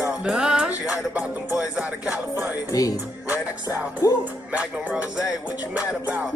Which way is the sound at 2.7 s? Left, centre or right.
Left.